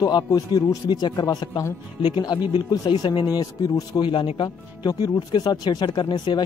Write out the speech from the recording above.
तो आपको इसकी रूट्स भी चेक करवा सकता हूँ, लेकिन अभी बिल्कुल सही समय नहीं है इसकी रूट्स को हिलाने का, क्योंकि रूट्स के साथ छेड़छाड़ करने से वह